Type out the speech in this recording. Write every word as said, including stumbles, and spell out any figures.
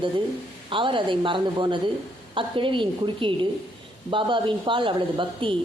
அவர் அதை மறந்து போனது, அக்கிழவியின் குறுக்கீடு, பாபாவின் பால் அவளது பக்தி.